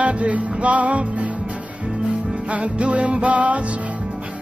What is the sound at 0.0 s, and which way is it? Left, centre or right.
Music, right.